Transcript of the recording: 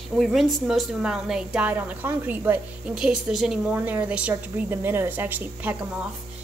And we rinsed most of them out and they died on the concrete, but in case there's any more in there, they start to breed the minnows, actually peck them off.